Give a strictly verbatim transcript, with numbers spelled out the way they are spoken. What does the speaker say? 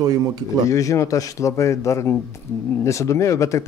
Mokykla? Jūs žinot, aš labai dar nesidomėjau, bet tik.